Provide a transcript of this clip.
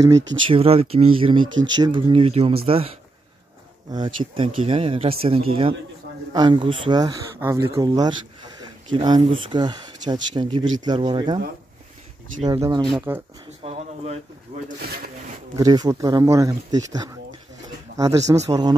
22 fevral 2022 yil. Bugungi videomizda chetdan kelgan, ya'ni Rossiyadan kelgan angus va avlikollar, keyin angusga chatishgan gibridlar bor ekan. Ichlarida mana bunaqa greyfurtlar ham bor ekan, bitta ikkita. Adresimiz Farg'ona.